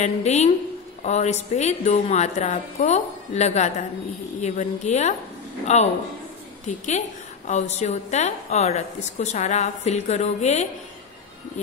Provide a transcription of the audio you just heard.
Ending और इस पे दो मात्रा आपको लगा देनी है। ये बन गया औ। ठीक है, औ से होता है औरत। इसको सारा आप फिल करोगे।